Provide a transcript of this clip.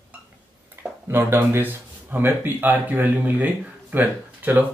Note down this, हमें PR की value मिल गई 12। चलो।